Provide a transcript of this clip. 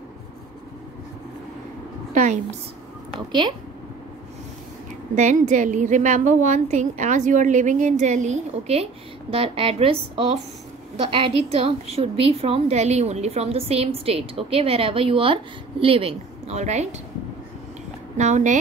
Times. Okay. Then Delhi. Remember one thing, as you are living in Delhi, okay, the address of the editor should be from Delhi only, from the same state, okay, wherever you are living. All right. Now next.